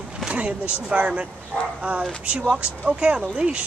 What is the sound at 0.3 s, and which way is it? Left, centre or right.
Speech, right.